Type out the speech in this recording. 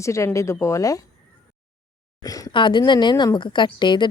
വെച്ചിട്ടുണ്ട് ഇതുപോലെ. ആദ്യം തന്നെ നമുക്ക് കട്ട് ചെയ്ത്.